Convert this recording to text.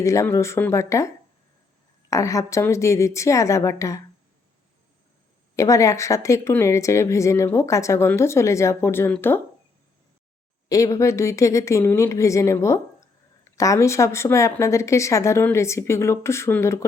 দিলাম রসুন বাটা আর হাফ চামচ দিয়ে দিচ্ছি আদা বাটা। এবার একসাথে একটু নেড়েচেড়ে ভেজে নেব কাঁচা গন্ধ চলে যাওয়া পর্যন্ত। এইভাবে 2 থেকে 3 মিনিট ভেজে নেব। তা আমি সবসময় আপনাদেরকে সাধারণ রেসিপিগুলো একটু সুন্দর করে